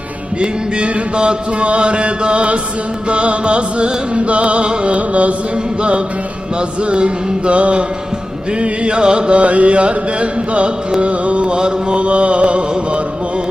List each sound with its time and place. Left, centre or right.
0.3 s chant: right
4.9 s carnatic music: right
6.6 s chant: right
9.3 s carnatic music: right
11.5 s mantra: right
11.9 s chant: right